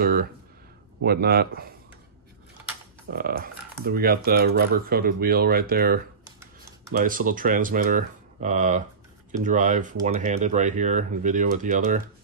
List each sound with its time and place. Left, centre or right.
0.0 s speech: right
3.1 s speech: right